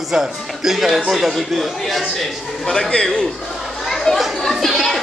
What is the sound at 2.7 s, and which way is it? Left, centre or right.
Speech, centre.